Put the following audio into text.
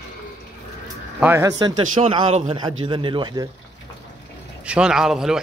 هاي هسه انت شلون عارضهن حجي ذني الوحدة؟ شلون عارضها الوحدة؟